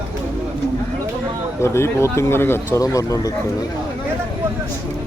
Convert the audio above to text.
അതുകൊണ്ട് ഈ പോത്ത് ഇങ്ങനെ കച്ചവടം പറഞ്ഞുകൊണ്ടിരിക്കുകയാണ്.